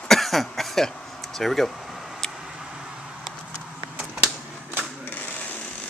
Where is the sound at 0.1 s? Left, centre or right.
Centre.